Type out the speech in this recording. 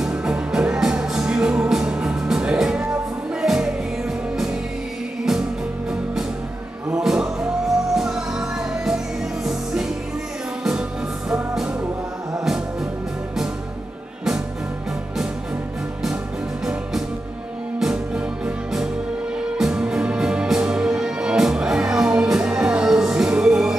that you have made me. Although I ain't seen him for a while. Oh, and as you